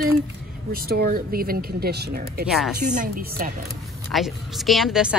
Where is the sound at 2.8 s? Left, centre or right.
Right.